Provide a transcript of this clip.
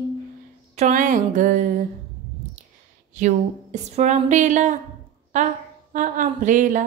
Triangle. U is for umbrella, a, umbrella.